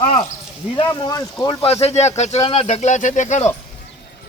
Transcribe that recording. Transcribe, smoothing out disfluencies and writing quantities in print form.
હા, હીરા મોહન સ્કૂલ પાસે જે આ કચરાના ઢગલા છે, દેખાડો.